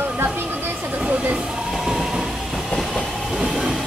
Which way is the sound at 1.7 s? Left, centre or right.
Centre.